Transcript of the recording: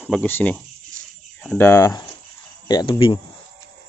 Bagus ini. Ada kayak tebing.